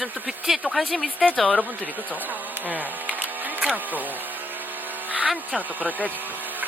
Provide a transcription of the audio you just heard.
또 빅티에 또 관심이 있을 때죠, 여러분들이. 그죠? 응. 한창 또 그럴 때지 또.